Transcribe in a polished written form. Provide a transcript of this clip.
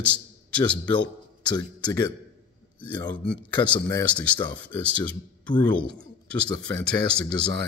It's just built to get, you know, cut some nasty stuff. It's just brutal. Just a fantastic design.